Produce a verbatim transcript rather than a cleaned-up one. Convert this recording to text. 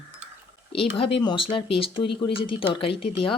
এইভাবে মশলার পেস্ট তৈরি করে যদি তরকারিতে দেওয়া।